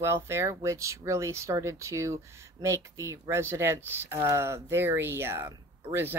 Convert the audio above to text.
Welfare, which really started to make the residents very resentful.